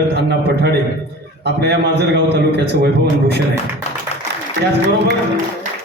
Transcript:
अण्णा पठाडे आपल्या या माजलगाव तालुक्याचं वैभव भूषण आहे. त्याचबरोबर.